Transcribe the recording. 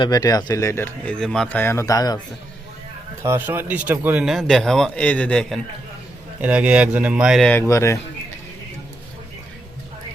পেটে আছে এটার, এই যে মাথায় আনো দাগ আছে। খাওয়ার সময় ডিস্টার্ব করি না, দেখা। এই যে দেখেন, এর আগে একজনে মায়ের একবারে।